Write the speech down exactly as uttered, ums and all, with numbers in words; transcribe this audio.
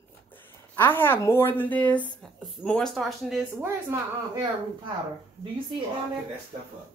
I have more than this, more starch than this. Where is my um arrowroot powder? Do you see it down there? That stuff up.